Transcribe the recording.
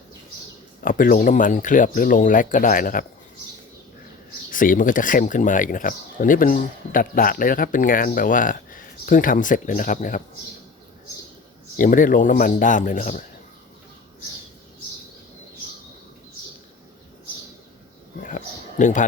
เอาไปลงน้ำมันเคลือบหรือลงแล็กก็ได้นะครับ สีมันก็จะเข้มขึ้นมาอีกนะครับตอนนี้เป็นดัดๆเลยนะครับ เป็นงานแบบว่าเพิ่งทำเสร็จเลยนะครับนะครับ ยังไม่ได้ลงน้ำมันด้ามเลยนะครับ 1,000